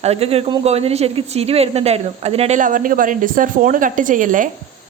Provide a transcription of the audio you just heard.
അതൊക്കെ കേൾക്കുമ്പോൾ ഗോവിന്ദന് ശരിക്കും ചിരി വരുന്നുണ്ടായിരുന്നു. അതിനിടയിൽ അവർണിക പറയുന്നുണ്ട്, sir phone cut ചെയ്യല്ലേ.